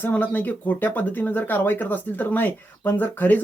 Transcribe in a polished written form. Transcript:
म्हणत नाही की खोट्या पद्धतीने जर कारवाई करत असतील तर नाही, पण जर खरीच.